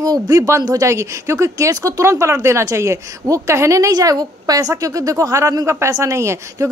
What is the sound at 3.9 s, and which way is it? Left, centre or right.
A woman's voice, right.